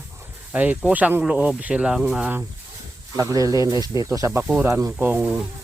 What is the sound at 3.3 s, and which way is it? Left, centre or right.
Speech, right.